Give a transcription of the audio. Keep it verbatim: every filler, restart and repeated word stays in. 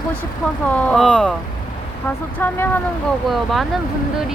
하고 싶어서 어. 가서 참여하는 거고요. 많은 분들이.